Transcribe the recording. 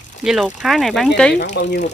Dây luộc Thái này bán ký. Khoảng bao nhiêu?